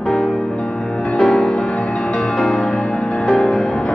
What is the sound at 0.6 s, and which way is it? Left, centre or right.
Music, left.